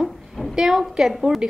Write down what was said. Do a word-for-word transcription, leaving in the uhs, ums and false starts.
তেওঁ কেতবোৰ।